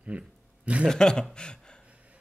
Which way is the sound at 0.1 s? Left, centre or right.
Right.